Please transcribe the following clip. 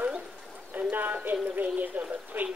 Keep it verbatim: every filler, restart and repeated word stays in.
And now in the ring is number three.